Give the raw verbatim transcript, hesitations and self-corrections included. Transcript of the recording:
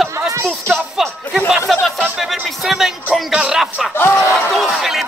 Más Mustafa. ¿Qué pasa? Vas a beber mi semen con garrafa. Y tú,